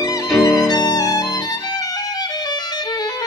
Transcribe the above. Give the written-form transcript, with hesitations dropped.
(no speech)